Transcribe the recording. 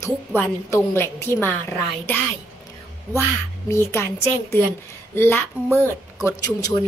ทุกวันตรงแหล่งที่มารายได้ ว่ามีการแจ้งเตือนละเมิดกฎชุมชน